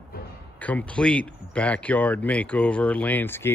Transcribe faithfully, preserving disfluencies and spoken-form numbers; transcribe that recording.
Complete backyard makeover, landscape.